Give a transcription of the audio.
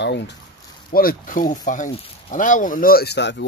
What a cool find. And I wouldn't have noticed that if it